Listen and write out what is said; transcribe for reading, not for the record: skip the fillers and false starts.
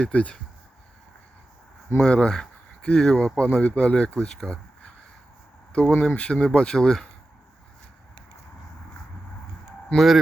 Хейтить мера Києва пана Віталія Кличка. То вони ще не бачили мерів.